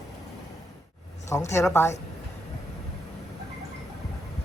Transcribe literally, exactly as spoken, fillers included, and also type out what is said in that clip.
สองเทราไบต์